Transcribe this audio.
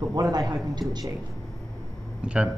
But what are they hoping to achieve? Okay.